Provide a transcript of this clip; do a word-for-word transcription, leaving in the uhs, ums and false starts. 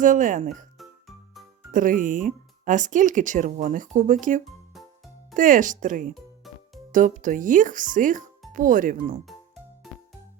Зелених? Три. А скільки червоних кубиків? Теж три. Тобто їх всіх порівну.